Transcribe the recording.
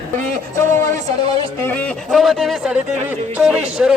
22.25, 22.5, 23, 23.5, 23.5, 2400.